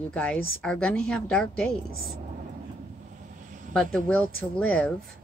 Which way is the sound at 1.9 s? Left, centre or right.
Right.